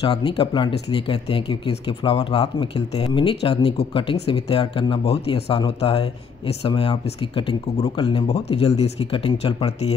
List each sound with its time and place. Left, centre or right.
0.0 s speech: centre